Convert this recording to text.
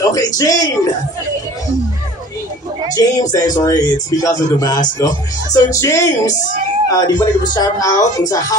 Okay, Jane! James, eh, sorry, it's because of the mask, no? So, James, di ba nag-shout out sa